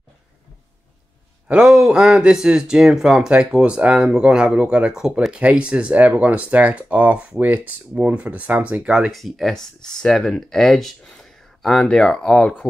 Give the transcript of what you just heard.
Hello, and this is Jim from TechBuzz, and we're going to have a look at a couple of cases. We're going to start off with one for the Samsung Galaxy S7 Edge, and they are all